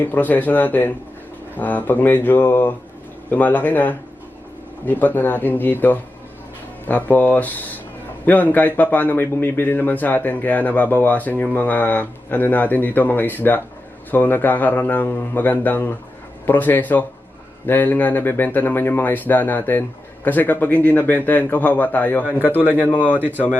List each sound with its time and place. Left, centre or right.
0.0 s a man's voice: left